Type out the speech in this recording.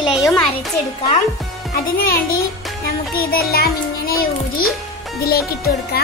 ഇലയും അരച്ചെടുക്കാം. അതിനുവേണ്ടി നമുക്ക് ഇതെല്ലാം ഇങ്ങനെ ഊരി ഇതിലേക്ക് ഇട്ട് കൊടുക്കാം.